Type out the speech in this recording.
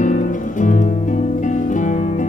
(no speech)